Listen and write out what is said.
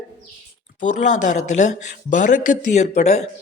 பொருளாதாரத்தில் பரக்கத்து ஏற்பட.